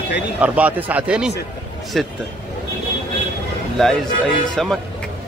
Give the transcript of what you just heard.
تاني. 4 9 تاني 6. اللي عايز اي سمك.